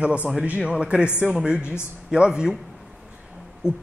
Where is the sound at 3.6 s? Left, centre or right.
Left.